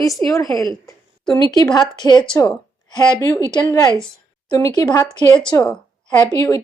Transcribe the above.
Is your health? তুমি কি ভাত খেয়েছো? Have you eaten rice? তুমি কি ভাত খেয়েছো? Have you